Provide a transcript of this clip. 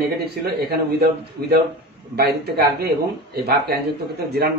Negative ছিল, এখানে without বাইরে থেকে আসবে এবং এই ভার্বকে আইএনজিযুক্ত করতে জিরান্ড।